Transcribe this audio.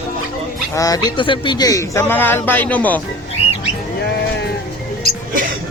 Dito Sir PJ, sa mga albino mo. Yan.